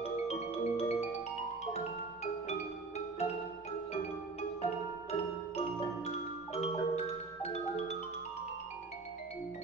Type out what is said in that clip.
(no speech)